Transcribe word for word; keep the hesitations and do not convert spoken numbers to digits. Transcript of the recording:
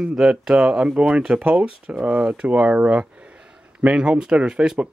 That uh, I'm going to post uh, to our uh, Maine Homesteaders Facebook.